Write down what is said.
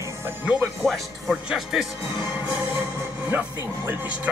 And noble quest for justice, nothing will distract.